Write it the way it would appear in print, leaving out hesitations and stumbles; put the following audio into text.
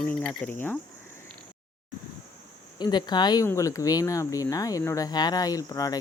ஷைனிங்காக தெரியும். இந்த காய் உங்களுக்கு வேணும் அப்படின்னா என்னோடய hair oil product.